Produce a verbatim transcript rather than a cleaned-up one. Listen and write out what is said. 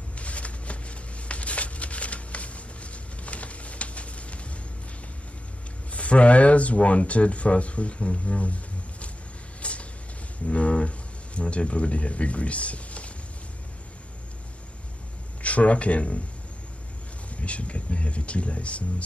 Fryers wanted fast food. No, not able with the heavy grease. Trucking. I should get my heavy T license.